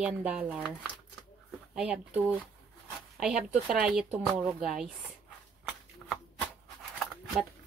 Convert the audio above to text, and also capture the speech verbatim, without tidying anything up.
Dollar. I have to I have to try it tomorrow, guys. But